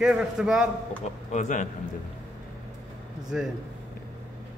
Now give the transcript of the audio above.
كيف الاختبار؟ زين الحمد لله. زين.